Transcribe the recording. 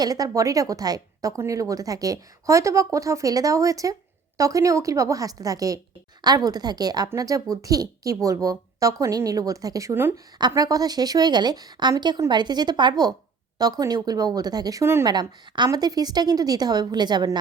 গেলে তার বডিটা কোথায়? তখন নীলু বলতে থাকে, হয়তো বা কোথাও ফেলে দেওয়া হয়েছে। তখনই উকিলবাবু হাসতে থাকে আর বলতে থাকে, আপনার যা বুদ্ধি কি বলবো। তখনই নীলু বলতে থাকে, শুনুন, আপনার কথা শেষ হয়ে গেলে আমি কি এখন বাড়িতে যেতে পারবো? তখনই উকিলবাবু বলতে থাকে, শুনুন ম্যাডাম, আমাদের ফিসটা কিন্তু দিতে হবে, ভুলে যাবেন না।